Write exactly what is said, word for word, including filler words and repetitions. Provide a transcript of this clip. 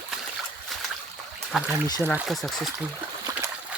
का मिशन आज का सक्सेसफुल.